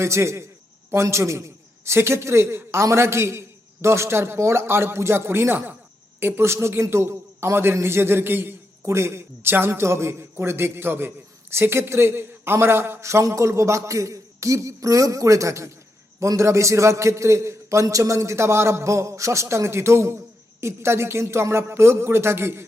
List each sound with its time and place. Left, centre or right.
0.0 s a man's voice: right